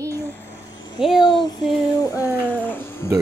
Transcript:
Heel, heel veel.